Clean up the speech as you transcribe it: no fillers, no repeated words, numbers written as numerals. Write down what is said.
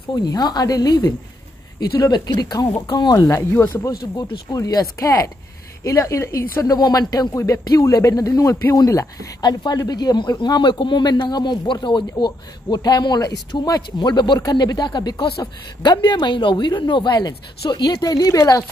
Foni, how are they living? I tuloo be kidi kaŋolu la. You are supposed to go to school, you are scared. I sondomoo maŋ tenkuŋ, i be piwu la, i be na dindiŋolu piwundi la. Alifaalu be jee, ŋa a moyi ko moo meŋ nangamoo borita wo time la is too much. Moolu be bori kaŋ ne i be taa kaŋ because of Gambia maŋ loo, we don't know violence. So, i ye taa niŋ i be i la.